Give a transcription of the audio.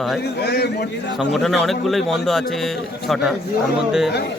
হয়। সংগঠনে অনেকগুলোই বন্ধ আছে, ছটা, তার মধ্যে।